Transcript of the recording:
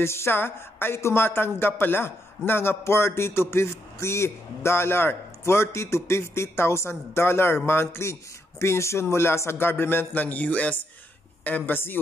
Siya ay tumatanggap pala ng 40 to $50, 40 to $50,000 monthly pension mula sa government ng US Embassy.